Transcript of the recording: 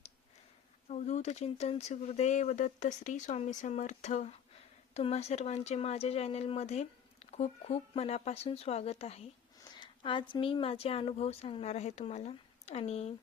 अवधूत चिंतन श्री गुरुदेव दत्त, श्री स्वामी समर्थ. तुम्हा सर्वांचे माझ्या चॅनलमध्ये खूप खूप मनापासून स्वागत आहे. आज मी माझे अनुभव सांगणार आहे तुम्हाला आणि.